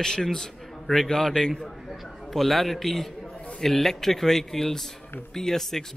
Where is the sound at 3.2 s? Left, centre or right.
Left.